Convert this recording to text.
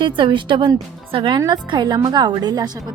चविष्ट बनते, सगळ्यांनाच खायला मग आवडेल अशा.